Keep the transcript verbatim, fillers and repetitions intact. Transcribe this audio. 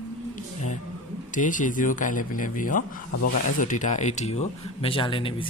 အဲ D H A သုညကိုင်လဲပြီးလဲပြီးတော့အဘောက S O data ရှစ်ဆယ်ကို measure လဲနေပြီး။